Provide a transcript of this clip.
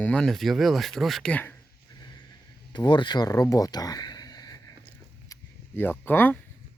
У мене з'явилась трошки творча робота, яка